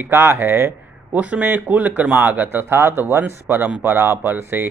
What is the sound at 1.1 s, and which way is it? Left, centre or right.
A man's voice, right.